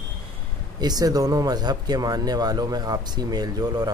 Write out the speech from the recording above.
इससे दोनों मज़हब के मानने वालों में आपसी मेलजोल और।